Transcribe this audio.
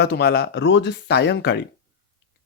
तुम्हाला रोज सायंकाळी.